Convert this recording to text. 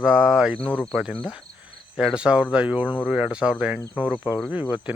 500 ರೂಪಾಯಿದಿಂದ 2700, 2800 ರೂಪಾಯಿವರೆಗೂ ಇವತ್ತಿನ.